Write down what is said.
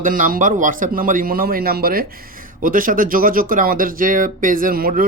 Number, WhatsApp number, imo number, এই নাম্বারে ওদের সাথে যোগাযোগ করে আমাদের যে পেজের মডারেটর।